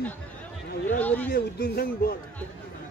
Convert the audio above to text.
ওরা ওদিকে উদ্যম বল।